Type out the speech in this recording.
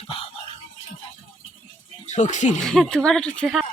শক্তি নেই। তোমার একটু।